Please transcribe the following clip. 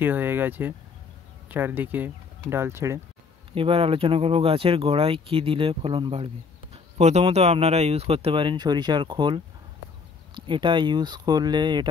হয়ে গেছে চারদিকে ডাল ছেড়ে। এবার আলোচনা করব গাছের গোড়ায় কি দিলে ফলন বাড়বে। প্রথমত আপনারা ইউজ করতে পারেন সরিষার খোল। এটা ইউজ করলে এটা